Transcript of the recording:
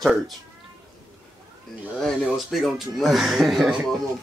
Church. I ain't gonna speak on too much, man. You know, I'm